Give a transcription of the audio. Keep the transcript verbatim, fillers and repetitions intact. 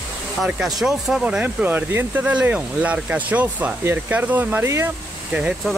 Alcachofa, por ejemplo, el diente de león, la alcachofa y el cardo de María, que es esto de